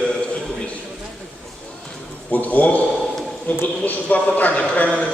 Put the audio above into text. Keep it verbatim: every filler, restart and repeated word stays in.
В цю комісію. По двох. Ну, бо тому що два питання, Кременець.